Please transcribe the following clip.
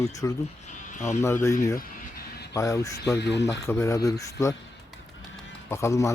Uçurdum. Onlar da iniyor. Bayağı uçtular. Bir 10 dakika beraber uçtular. Bakalım.